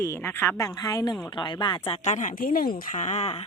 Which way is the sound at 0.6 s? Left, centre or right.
Left.